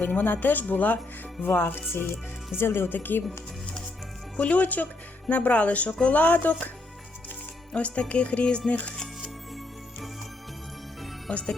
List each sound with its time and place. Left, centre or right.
0.0 s speech: left
1.4 s speech: left
2.6 s speech: left
2.9 s speech: left
4.4 s speech: left
7.7 s speech: left
11.3 s speech: left